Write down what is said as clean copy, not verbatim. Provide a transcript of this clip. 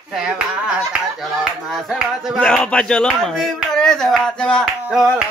Se va pa' Choloma, se va, se va. Se va pa' Choloma. Flores, se va, se va. Choloma.